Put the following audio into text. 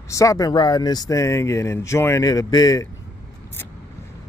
So I've been riding this thing and enjoying it a bit.